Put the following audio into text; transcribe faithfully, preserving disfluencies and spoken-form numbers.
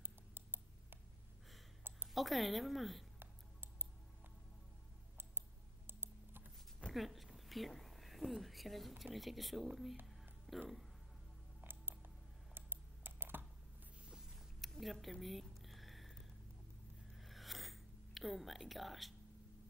Okay, never mind. Alright, let's go up here. Ooh, can I, can I take this with me? No. Get up there, mate. Oh my gosh.